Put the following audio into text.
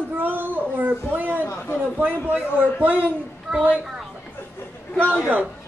Girl or boy on, you know, boy and boy or boy and boy, girl and girl.